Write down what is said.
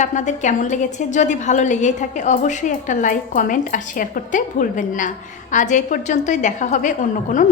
আপনাদের কেমন লেগেছে? যদি ভালো লেগেই থাকে অবশ্যই একটা লাইক, কমেন্ট আর শেয়ার করতে ভুলবেন না। আজ এই পর্যন্তই, দেখা হবে অন্য কোনো।